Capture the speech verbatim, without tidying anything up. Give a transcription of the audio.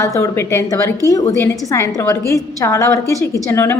తోడు పెట్టేంత వరకు, ఉదయం నుంచి సాయంత్రం వరకు చాలా వరకు కిచెన్లోనే.